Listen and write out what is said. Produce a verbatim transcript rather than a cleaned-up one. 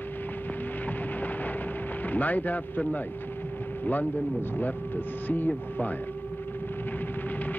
Night after night, London was left a sea of fire.